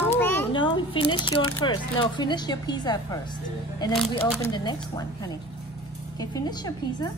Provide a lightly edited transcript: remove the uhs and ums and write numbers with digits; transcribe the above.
No, finish your first. No, finish your pizza first. And then we open the next one, honey. Okay, finish your pizza.